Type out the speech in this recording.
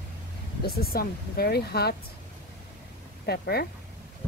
This is some very hot pepper.